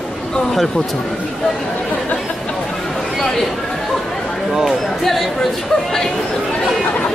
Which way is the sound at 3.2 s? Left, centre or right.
Centre.